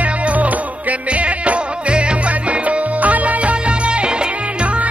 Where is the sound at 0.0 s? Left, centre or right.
Right.